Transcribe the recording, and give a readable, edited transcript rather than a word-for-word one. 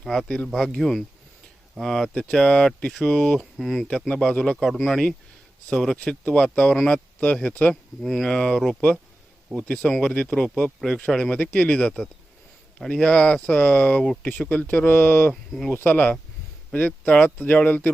आतील भाग घेऊन त्याच्या टिश्यू त्यातनं बाजूला काढून आणि संरक्षित वातावरणात ह्याचं रोपं, ऊती संवर्धित रोपं प्रयोगशाळेमध्ये केली जातात. आणि ह्या टिश्यू कल्चर ऊसाला म्हणजे तळात ज्या वेळेला ती.